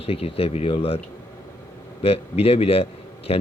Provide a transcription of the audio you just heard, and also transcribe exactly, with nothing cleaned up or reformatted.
sekirtebiliyorlar ve bile bile.